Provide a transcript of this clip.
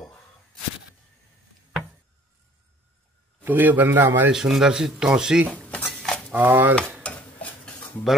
तो ये बन रहा हमारी सुंदर सी तौसी और।